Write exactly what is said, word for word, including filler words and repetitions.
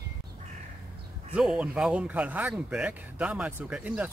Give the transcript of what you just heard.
So, und warum Carl Hagenbeck damals sogar in das